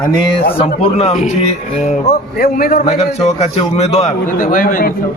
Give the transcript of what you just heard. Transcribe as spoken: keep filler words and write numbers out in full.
आणि संपूर्ण आमची अ, नगरसेवकाचे उमेदवार.